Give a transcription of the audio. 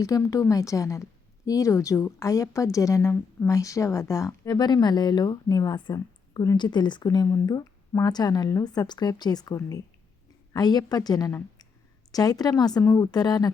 Welcome to my channel. ఈరోజు అయ్యప్ప జననం, మహిషవధ, శబరిమలలో నివాసం గురించి తెలుసుకునే ముందు మా ఛానల్ను సబ్స్క్రైబ్ చేసుకోండి. అయ్యప్ప జననం. చైత్రమాసము ఉత్తరా.